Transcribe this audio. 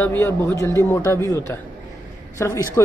भी और बहुत जल्दी मोटा भी होता है। सिर्फ इसको।